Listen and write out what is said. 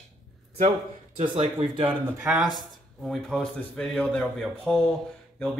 So just like we've done in the past, when we post this video, there'll be a poll. You'll be